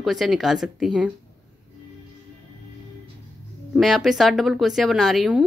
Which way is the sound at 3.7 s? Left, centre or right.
Centre.